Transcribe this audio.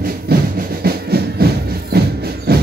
(no speech)